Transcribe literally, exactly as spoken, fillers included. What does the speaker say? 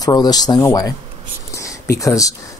Throw this thing away because